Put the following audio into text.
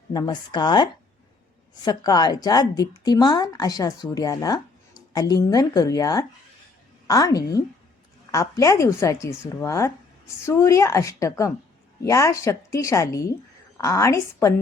नमस्कार. सकाळच्या दीप्तिमान अशा सूर्याला आलिंगन करूयात आणि आपल्या दिवसाची सुरुवात सूर्य अष्टकम या शक्तिशाली आणि स्पंद.